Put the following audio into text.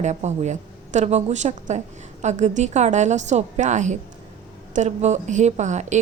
पाहूयात. तर बघू शकताय, अगदी काढायला सोप्या आहेत. तर हे पहा.